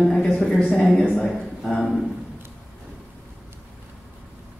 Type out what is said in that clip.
I guess what you're saying is like,